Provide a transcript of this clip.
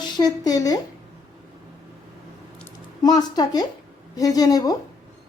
সর্ষের তেলে মাছটাকে ভেজে নেব।